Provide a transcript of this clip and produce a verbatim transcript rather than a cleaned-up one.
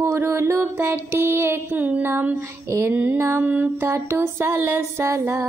කුරුළු පැටියෙක් නම් එන්නම් තටු සලසලා.